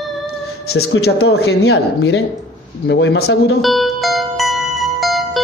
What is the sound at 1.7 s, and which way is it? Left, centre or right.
Speech, left.